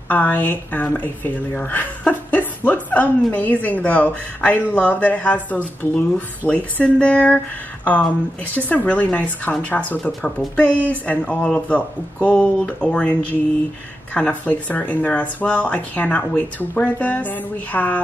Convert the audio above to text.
I am a failure. This looks amazing though. I love that it has those blue flakes in there. It's just a really nice contrast with the purple base and all of the gold, orangey kind of flakes that are in there as well. I cannot wait to wear this. And then we have